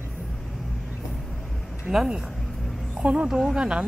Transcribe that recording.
なんなんこの動画。なん。